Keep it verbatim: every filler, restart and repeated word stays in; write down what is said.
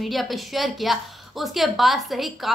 Media पे share किया, उसके बाद से ही।